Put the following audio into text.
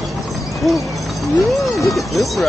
Oh, yeah, look at this ride.